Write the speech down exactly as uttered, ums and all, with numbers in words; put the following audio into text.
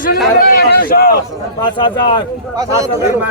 পাঁচ হাজার, পাঁচ হাজার।